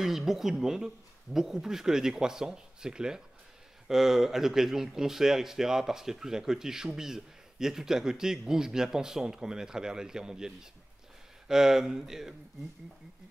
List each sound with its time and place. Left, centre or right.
0.0 s speech: centre